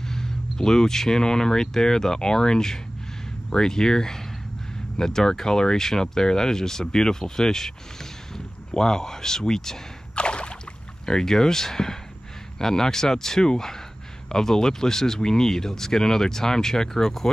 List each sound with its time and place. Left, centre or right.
0.0 s speech: centre
10.1 s a sound: left
11.1 s speech: left